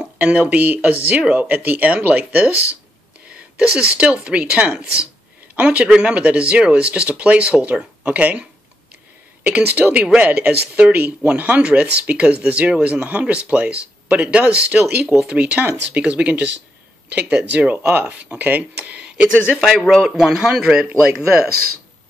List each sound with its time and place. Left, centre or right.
0.2 s speech: right
5.9 s speech: centre